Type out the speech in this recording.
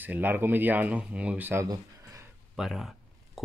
El largo mediano, muy usado para